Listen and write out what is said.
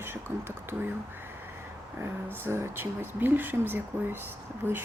Контактую з чимось більшим, з якоюсь вищою.